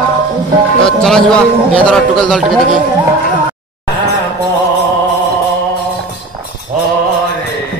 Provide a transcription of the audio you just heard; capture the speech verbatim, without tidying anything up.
ତ ଚଲ ଯିବା ବେଦର ଟୁକେଲ ଦଳ ଟିକେ ଦେଖି।